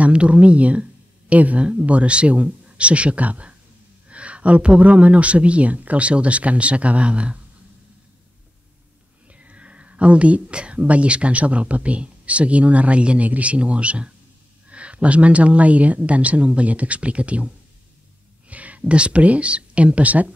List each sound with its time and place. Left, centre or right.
0.0 s speech: right
9.3 s speech: right
18.5 s speech: right